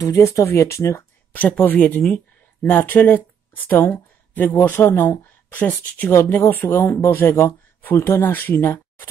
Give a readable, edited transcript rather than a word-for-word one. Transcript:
dwudziestowiecznych przepowiedni, na czele z tą wygłoszoną przez czcigodnego sługę Bożego Fultona Sheena w